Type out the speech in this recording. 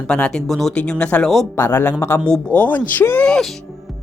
Pa natin bunutin yung nasa loob para lang makamove on. Sheesh!